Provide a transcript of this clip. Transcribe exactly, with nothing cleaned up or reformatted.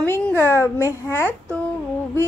Coming में है, तो वो भी।